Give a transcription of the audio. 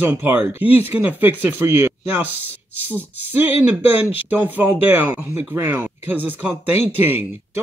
Park. He's gonna fix it for you. Now sit in the bench, don't fall down on the ground, because it's called fainting.